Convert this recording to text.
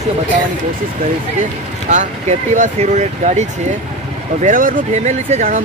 બતાવવાની કોશિશ કરીશ કે આ કેપ્ટિવા શેવરોલેટ ગાડી છે, વેરાવળનું ફેમિલી છે જાણવા.